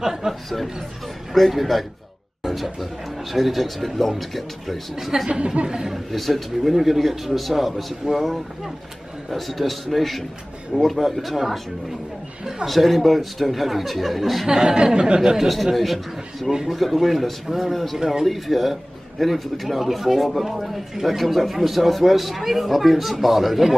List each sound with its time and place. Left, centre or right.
0.0 s speech: centre
0.3 s a man's voice: centre
5.6 s speech: right
6.1 s a man's voice: centre
8.0 s speech: right
9.3 s a man's voice: centre
12.6 s a man's voice: centre
14.5 s speech: right
15.4 s a man's voice: centre
17.9 s speech: centre
18.2 s a man's voice: centre
21.2 s a man's voice: centre